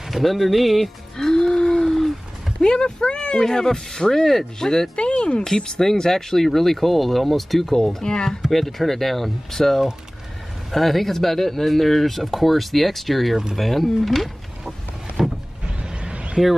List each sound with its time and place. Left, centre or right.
0.1 s speech: centre
1.1 s a sound: centre
1.8 s a sound: centre
2.6 s speech: left
3.4 s speech: centre
4.9 s speech: left
5.6 s speech: centre
8.4 s speech: centre
15.2 s vehicle: centre
15.8 s a sound: right